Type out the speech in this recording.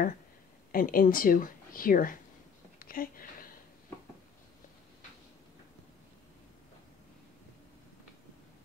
And into here. Okay.